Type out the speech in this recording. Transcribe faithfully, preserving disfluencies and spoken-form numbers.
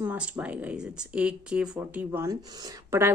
Must buy, guys. It's A K forty-one, but I